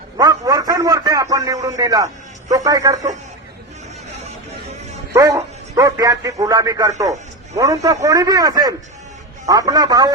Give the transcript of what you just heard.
मग वर्षानुवर्षे आपण निवडून दिला, तो काय करतो? तो त्यांची गुलामी करतो. म्हणून तो कोणी बी असेल, आपला भाऊ.